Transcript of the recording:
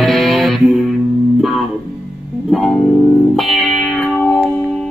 (no speech)